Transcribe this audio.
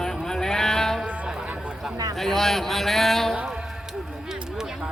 ออกมาแล้ว ทยอยออกมาแล้ว